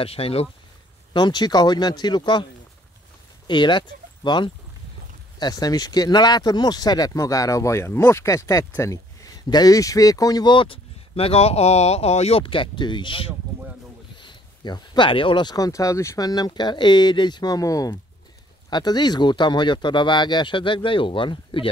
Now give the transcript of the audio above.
Versenyló. Nomcsika, hogy ment Ciluka? Élet van. Ezt nem is kér. Na látod, most szeret magára a vajan. Most kezd tetszeni. De ő is vékony volt, meg a jobb kettő is. Nagyon komolyan dolgozik. Ja. Várja, olasz kancához is mennem kell. Édes mamom! Hát az izgultam, hogy ott odavág esetleg, de jó van. Ügyes.